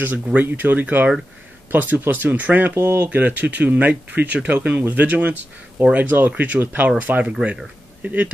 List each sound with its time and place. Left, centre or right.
0.0 s speech: right
2.7 s speech: right
3.1 s speech: right